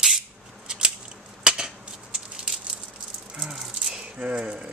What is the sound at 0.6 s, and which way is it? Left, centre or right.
Scissors, centre.